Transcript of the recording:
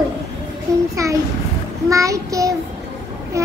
Inside my cave.